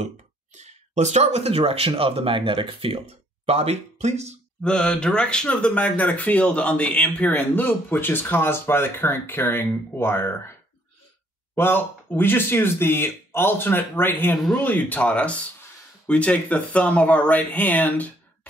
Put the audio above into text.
Loop. Let's start with the direction of the magnetic field. Bobby, please. The direction of the magnetic field on the Amperian loop, which is caused by the current carrying wire. Well, we just use the alternate right-hand rule you taught us. We take the thumb of our right hand,